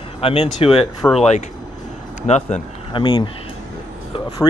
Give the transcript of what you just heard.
I'm into it for like nothing. I mean, for